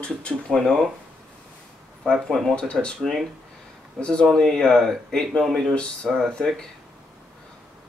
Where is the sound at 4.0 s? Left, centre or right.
Centre.